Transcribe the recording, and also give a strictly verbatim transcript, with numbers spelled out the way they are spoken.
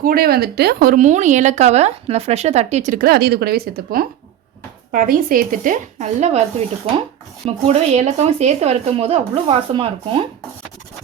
கூட வந்துட்டு ஒரு மூணு ஏலக்காவை நல்லா ஃப்ரெஷ்ஷாக தட்டி வச்சுருக்கிற அதையும் இது கூடவே சேர்த்துப்போம். இப்போ அதையும் சேர்த்துட்டு நல்லா வறுத்து விட்டுப்போம். நம்ம கூடவே ஏலக்காவும் சேர்த்து வறுக்கும் போது அவ்வளோ வாசமாக இருக்கும்.